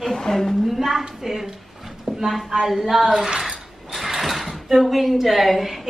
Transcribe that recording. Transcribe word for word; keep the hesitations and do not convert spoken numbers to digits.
It's a massive, massive, I love the window.